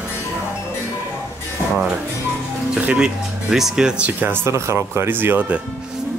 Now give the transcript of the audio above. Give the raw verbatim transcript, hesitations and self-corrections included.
آره، چه خیلی ریسک شکستن و خرابکاری زیاده.